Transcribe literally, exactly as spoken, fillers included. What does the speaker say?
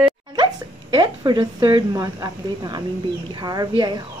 And that's it for the third month update ng aming baby Harvey. I